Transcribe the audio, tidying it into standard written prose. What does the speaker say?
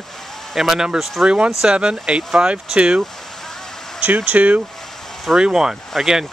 And my number is 317-852-2231. Again,